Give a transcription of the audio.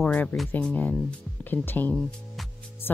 Pour everything in, contain.